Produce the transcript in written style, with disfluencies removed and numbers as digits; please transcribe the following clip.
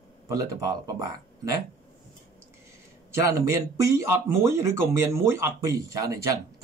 ផលិតផលពិបាកណា ច្រើនតែមាន2អត់1 ឬក៏មាន1អត់2 ច្រើនតែអញ្ចឹង។